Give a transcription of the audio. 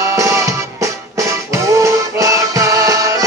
Uflakana.